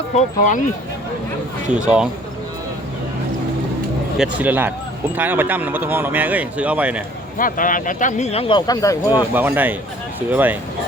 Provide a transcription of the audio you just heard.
โชคสวรรค์ ชื่อสอง เพชรศิลราชผมทายเอาประจำนะบ่ต้องห่วงหรอกแม่เอ้ยซื้อเอาไว้เนี่ย มาตลาดประจำมีหยังเว้ากันได้เพราะ เออบอกวันได้ซื้อเอาไว้